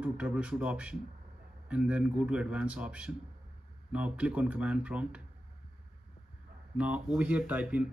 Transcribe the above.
To troubleshoot option and then go to advanced option. Now click on command prompt. Now over here type in